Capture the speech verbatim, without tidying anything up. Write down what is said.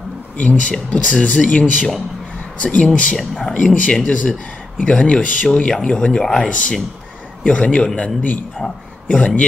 英贤不只是英雄，是英贤啊！英贤就是一个很有修养，又很有爱心，又很有能力啊，又很愿。